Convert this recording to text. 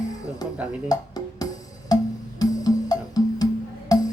เพิ่มความดังนิดนึง ครับ